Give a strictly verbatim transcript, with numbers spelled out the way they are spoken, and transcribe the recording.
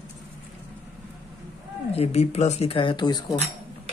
ये B plus लिखा है तो इसको।